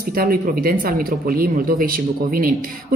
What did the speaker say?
Spitalului Providența al Mitropoliei Moldovei și Bucovinei.